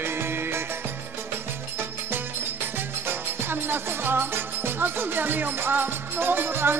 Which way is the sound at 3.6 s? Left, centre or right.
Right.